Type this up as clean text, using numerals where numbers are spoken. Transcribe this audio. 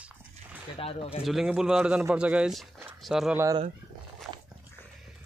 झुलिङ्गे पुलबाट जानुपर्छ guys, sir लाएर।